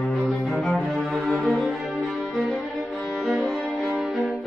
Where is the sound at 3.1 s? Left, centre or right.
Centre.